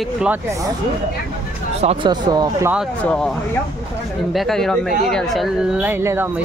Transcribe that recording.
Clothes, ಸಾಕ್ಸಸ್ಸು, cloths, ನಿಮ್ಗೆ ಬೇಕಾಗಿರೋ materials ಎಲ್ಲ ಇಲ್ಲೇ ಇದಾವೆ.